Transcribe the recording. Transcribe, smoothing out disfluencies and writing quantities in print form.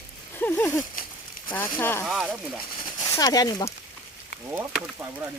ปลาค่า แล้วหมุนอ่ะ ค่าแท้นี่บ่ โอ้คนไปบ่ได้.